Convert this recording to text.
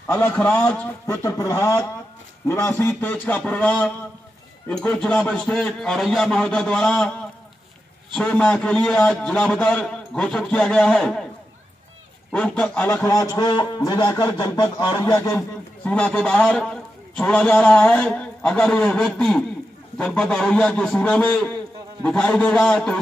अलखराज पुत्र प्रभात निवासी तेज का पुरवा, इनको जिला मजिस्ट्रेट औरैया महोदय द्वारा 6 माह के लिए आज जिला बदर घोषित किया गया है। उक्त अलखराज को ले जाकर जनपद औरैया के सीमा के बाहर छोड़ा जा रहा है। अगर यह व्यक्ति जनपद औरैया की सीमा में दिखाई देगा तो।